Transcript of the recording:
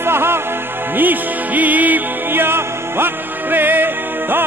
सह निक्षिप्य वक्रे।